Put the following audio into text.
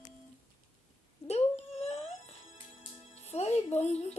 Dumme. Voll Bonbon.